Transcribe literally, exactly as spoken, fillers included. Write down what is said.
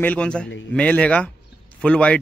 Mail कौन सा है? मेल हैगा, फुल वाइट।